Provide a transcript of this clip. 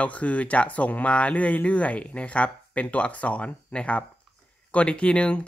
คือจะส่งมาเรื่อยๆนะครับ เป็นตัวอักษรนะครับ กดอีกทีนึง